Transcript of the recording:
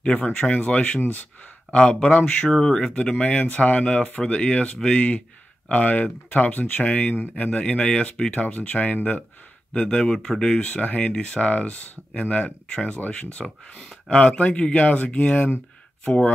different translations. But I'm sure if the demand's high enough for the ESV Thompson chain and the NASB Thompson chain, that they would produce a handy size in that translation. So thank you guys again for